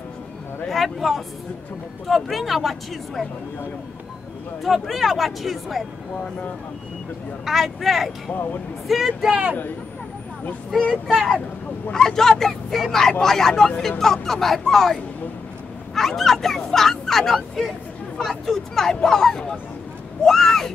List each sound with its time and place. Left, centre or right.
0.7 s speech: centre
4.6 s speech: centre
7.4 s speech: centre
9.3 s speech: right
11.9 s speech: centre